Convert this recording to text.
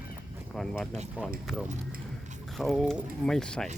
นครวัดนครพรหม เขาไม่ใส่